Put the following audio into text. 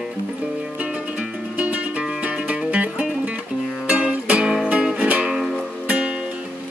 (no speech)